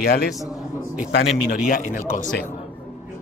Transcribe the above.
Están en minoría en el Consejo.